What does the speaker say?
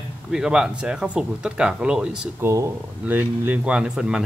Quý vị các bạn sẽ khắc phục được tất cả các lỗi sự cố liên quan đến phần màn.